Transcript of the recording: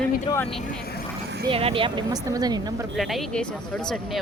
મિત્રો, અને હે ને બે ગાડી આપણી મસ્ત મજાની નંબર પ્લેટ આવી ગઈ છે 67.